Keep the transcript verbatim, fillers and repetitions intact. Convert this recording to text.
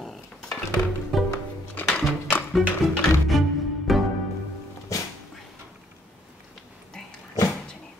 对，辣椒在这里。